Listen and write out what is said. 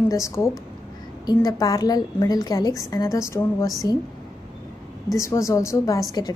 The scope in the parallel middle calyx, another stone was seen. This was also basketed.